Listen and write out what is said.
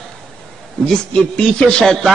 जिसके पीछे शैतान।